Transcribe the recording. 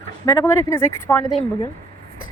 Merhabalar hepinize, kütüphanedeyim bugün.